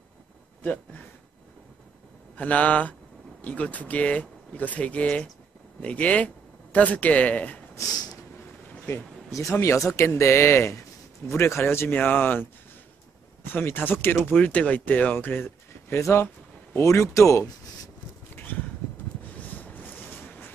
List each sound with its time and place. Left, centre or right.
2.3 s speech: left
9.3 s speech: left
13.5 s speech: left
14.4 s speech: centre
15.1 s a sound: left
16.0 s a man's voice: left
18.3 s a sound: left
19.5 s boat: left